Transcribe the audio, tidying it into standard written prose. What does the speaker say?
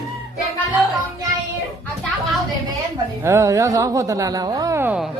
เจอกันเลย กองใหญ่ เอาจับเอา เดเบนบัดนี้ เออ เหลือสองคนเท่านั้นแหละ โอ้